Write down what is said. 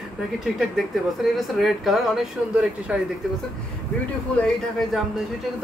নাকি ঠিকঠাক দেখতে পাচ্ছেন। এটা হচ্ছে রেড কালার, অনেক সুন্দর একটি শাড়ি দেখতে পাচ্ছেন, বিউটিফুল এই ঢাকায় জামদানি শাড়িটা কিন্তু।